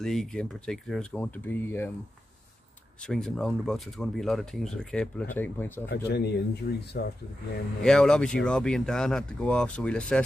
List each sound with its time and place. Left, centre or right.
0.0 s speech: centre
3.0 s speech: centre
5.9 s speech: left
7.8 s speech: centre